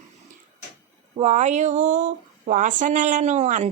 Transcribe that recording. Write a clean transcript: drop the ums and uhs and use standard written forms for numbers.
వాయువు వాసనలను.